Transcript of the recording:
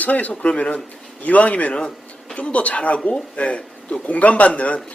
서에서 그러면은 이왕이면은 좀 더 잘하고 예, 또 공감받는.